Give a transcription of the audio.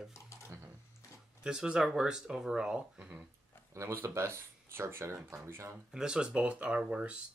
This was our worst overall. And that was the best sharp cheddar and Parmesan. And this was both our worst.